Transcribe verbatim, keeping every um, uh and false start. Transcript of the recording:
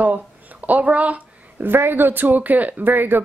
So overall, very good toolkit, very good.